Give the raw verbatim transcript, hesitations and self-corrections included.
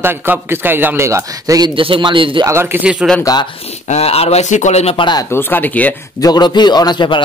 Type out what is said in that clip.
है कब किसका एग्जाम लेगा। जैसे जैसे मान लीजिए अगर किसी स्टूडेंट का R Y C college में पढ़ा है तो उसका देखिए geography honours paper.